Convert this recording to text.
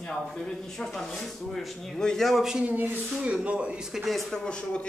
Снял? Ты ведь ничего ж там не рисуешь, не... Ну, я вообще не рисую, но исходя из того, что вот.